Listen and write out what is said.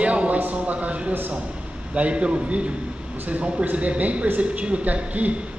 A regulação da caixa de direção. Daí pelo vídeo vocês vão perceber, é bem perceptível que aqui